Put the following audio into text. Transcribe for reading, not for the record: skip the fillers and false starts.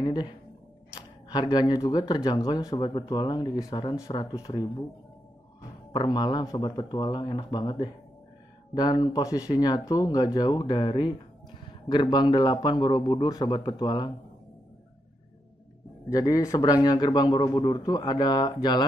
Ini deh. Harganya juga terjangkau ya Sobat Petualang, di kisaran 100.000 per malam Sobat Petualang, enak banget deh. Dan posisinya tuh nggak jauh dari Gerbang 8 Borobudur Sobat Petualang. Jadi seberangnya Gerbang Borobudur tuh ada jalan.